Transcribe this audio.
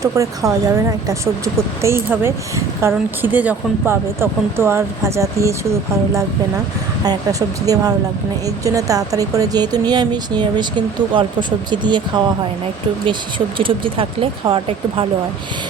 করে খাওয়া যাবে না, একটা সবজি করতেই হবে, কারণ খিদে যখন পাবে তখন তো আর ভাজা দিয়ে শুধু ভালো লাগবে না, আর একটা সবজি দিয়ে ভালো লাগবে না। এর জন্য তাড়াতাড়ি করে, যেহেতু নিরামিষ, নিরামিষ কিন্তু অল্প সবজি দিয়ে খাওয়া হয় না, একটু বেশি সবজি টবজি থাকলে খাওয়াটা একটু ভালো হয়।